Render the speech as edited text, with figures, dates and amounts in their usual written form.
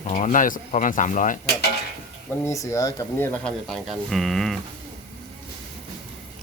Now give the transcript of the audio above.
อ๋อ น่าจะประมาณ300 ครับ มันมีเสือกับเนี่ยราคาจะต่างกัน อืม